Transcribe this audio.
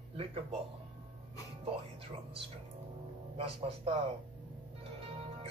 Liquor ball. He thought he'd thrown the string. That's my style.